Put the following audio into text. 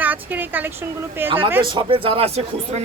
আজকের এই কালেকশনগুলো পেয়ে যাবেন। আমাদের শপে যারা আছে খুচরা।